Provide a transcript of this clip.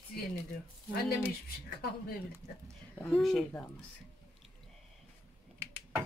Yeniliyor. Anneme hiçbir şey kalmıyor bile. Bana bir şey kalmaz.